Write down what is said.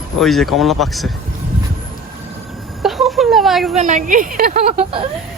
ওই যে কমলা পাকছে। কমলা পাকছে নাকি?